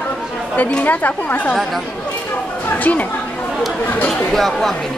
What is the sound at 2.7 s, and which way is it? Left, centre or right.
Speech, left.